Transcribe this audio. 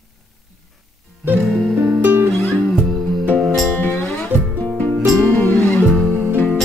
(no speech)